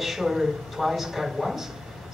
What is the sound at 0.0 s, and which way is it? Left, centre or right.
Speech, centre.